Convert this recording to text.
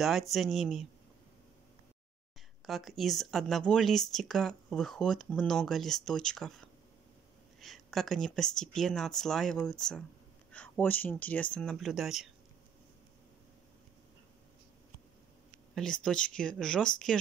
За ними, как из одного листика выходит много листочков, как они постепенно отслаиваются. Очень интересно наблюдать. Листочки жесткие.